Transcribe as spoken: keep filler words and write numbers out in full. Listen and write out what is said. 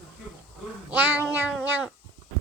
냥냥냥.